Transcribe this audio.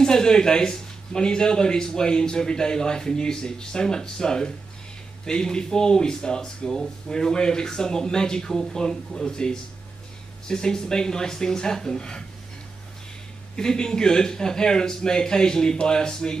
Since those early days, money has elbowed its way into everyday life and usage, so much so that even before we start school, we're aware of its somewhat magical qualities. It just seems to make nice things happen. If it'd been good, our parents may occasionally buy us sweet